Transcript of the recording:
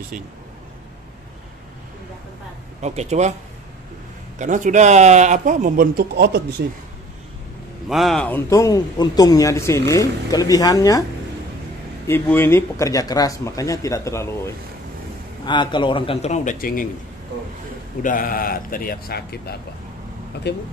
Sini. Oke, coba. Karena sudah apa membentuk otot di sini. Nah, untungnya di sini, kelebihannya ibu ini pekerja keras, makanya tidak terlalu. Ah, kalau orang kantoran udah cengeng, udah teriak sakit apa. Oke, Bu.